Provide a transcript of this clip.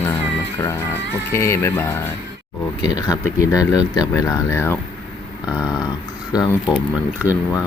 งานนะครับ โอเค บ๊ายบาย โอเคนะครับตะกี้ได้เลิกจับเวลาแล้ว เครื่องผมมันขึ้นว่า